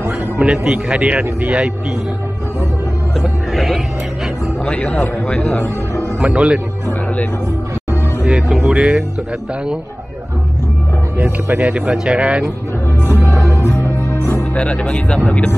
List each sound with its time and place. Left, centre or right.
0.4 s speech: centre
3.2 s music: centre
4.6 s speech: centre
6.2 s speech: centre
8.2 s speech: centre
11.1 s speech: right
13.2 s music: left
14.5 s speech: centre